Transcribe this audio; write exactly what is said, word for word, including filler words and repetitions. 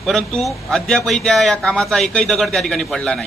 परंतु अद्यापही त्या या कामाचा एकही दगड त्या ठिकाणी पडला नाही.